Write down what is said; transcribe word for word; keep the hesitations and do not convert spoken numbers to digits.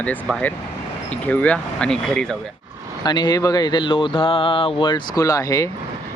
मध्येच बाहेर, की घेऊया आणि घरी जाऊया. आणि हे बघा, इथे लोधा वर्ल्ड स्कूल आहे.